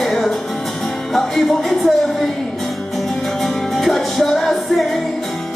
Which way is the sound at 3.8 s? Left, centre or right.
Centre.